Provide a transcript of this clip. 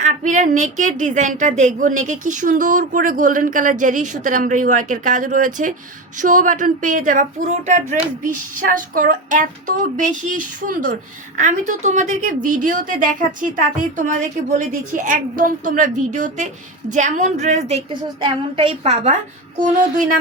আপিরা নেকের ডিজাইনটা দেখবো। নেকে কি সুন্দর করে গোল্ডেন কালার জারি সুতার আমরা ওয়ার্কের কাজ রয়েছে। শো বাটন পেয়ে যাবা। পুরোটা ড্রেস বিশ্বাস করো এত বেশি সুন্দর। আমি তো তোমাদেরকে ভিডিওতে দেখাচ্ছি, তাতেই তোমাদেরকে বলে দিচ্ছি, একদম তোমরা ভিডিওতে যেমন ড্রেস দেখতেছো তেমনটাই পাবা, কোনো দুই।